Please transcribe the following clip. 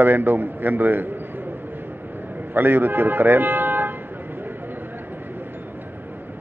வேண்டும் என்று வலியுறுத்தியிருக்கிறேன்.